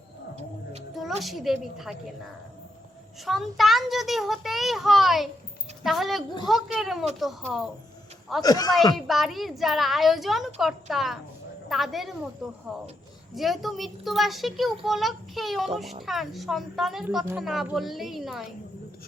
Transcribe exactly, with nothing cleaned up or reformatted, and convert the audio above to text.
তুলসী দেবী থাকে না। সন্তান যদি হতেই হয় তাহলে গুহকের মতো হও, অথবা এই বাড়ির যারা আয়োজন কর্তা তাদের মতো হও। যেহেতু মৃত্যুবার্ষিকী উপলক্ষে এই অনুষ্ঠান, সন্তানের কথা না বললেই নয়।